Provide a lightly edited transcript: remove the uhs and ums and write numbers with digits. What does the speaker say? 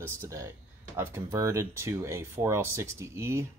This today. I've converted to a 4L60E.